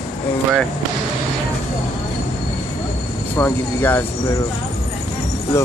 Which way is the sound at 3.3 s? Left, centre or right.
Centre.